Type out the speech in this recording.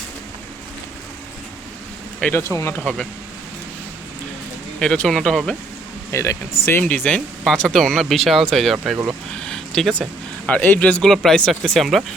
এটা হচ্ছে ওনাটা হবে, এটা হচ্ছে ওনাটা হবে। এই দেখেন সেম ডিজাইন, 5 হাতে ওনা, বিশাল সাইজের আপনার এগুলো, ঠিক আছে। আর এই ড্রেসগুলোর প্রাইস রাখতেছি আমরা।